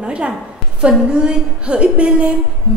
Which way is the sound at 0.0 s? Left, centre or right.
Right.